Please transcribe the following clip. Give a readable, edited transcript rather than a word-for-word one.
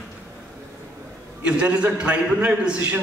If there is a tribunal decision